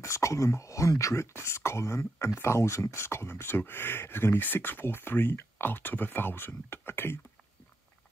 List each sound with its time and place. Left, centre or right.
0.0 s speech: left